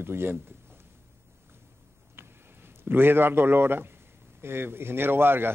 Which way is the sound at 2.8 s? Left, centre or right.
Right.